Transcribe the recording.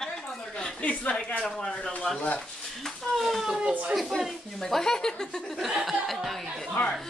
He's like, I don't want her to look. Left. Oh, that's so funny. What? I know you didn't. All right.